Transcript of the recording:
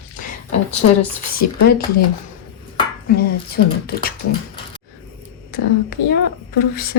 Через всі петлі цю ниточку. Так, я про всяк.